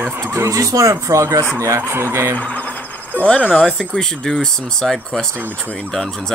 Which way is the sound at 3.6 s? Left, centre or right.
Centre.